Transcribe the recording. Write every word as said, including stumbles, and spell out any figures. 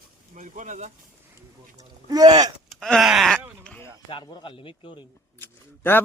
म्हणजे कोणाचा? चार बोर खाल्ले मी केवढे.